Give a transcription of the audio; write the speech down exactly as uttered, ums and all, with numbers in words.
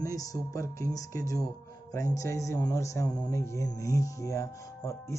Chennai super Kings के जो franchise owners हैं उन्होंने ये नहीं किया और इस।